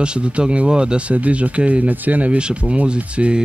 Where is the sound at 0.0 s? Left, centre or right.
Right.